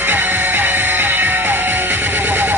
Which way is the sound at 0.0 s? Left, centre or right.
Right.